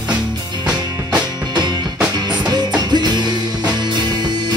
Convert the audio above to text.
Split the peace.